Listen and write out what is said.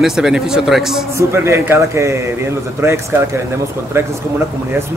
Este beneficio Truex. Súper bien, cada que vienen los de Truex, cada que vendemos con Truex, es como una comunidad, es